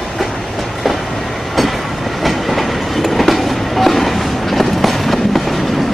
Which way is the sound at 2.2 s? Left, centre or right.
Centre.